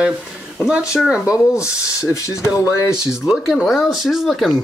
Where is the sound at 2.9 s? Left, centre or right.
Centre.